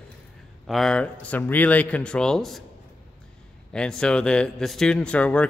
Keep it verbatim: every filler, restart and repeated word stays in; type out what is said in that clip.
Are some relay controls. And so the, the students are working.